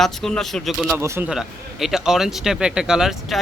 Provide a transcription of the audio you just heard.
রাজকন্যা, সূর্যকন্যা, বসুন্ধরা। এটা অরেঞ্জ টাইপের একটা কালার।